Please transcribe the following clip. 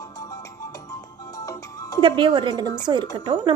இது அப்படியே ஒரு 2 நிமிஷம் இருக்கட்டும்.